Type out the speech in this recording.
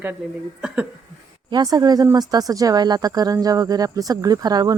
काढलेले. या सगळेजण मस्त असं जेवायला आता करंजा वगैरे आपली सगळी फराळ.